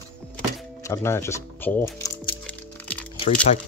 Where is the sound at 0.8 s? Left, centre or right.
Centre.